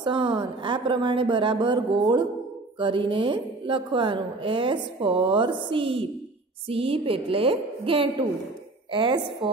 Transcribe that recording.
Sun. આ પ્રમાણે બરાબર ગોળ કરીને લખવાનું. S for sheep, sheep એટલે ઘેટું. એસ.